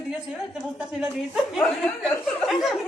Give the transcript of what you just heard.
Sila, pumunta sila dito.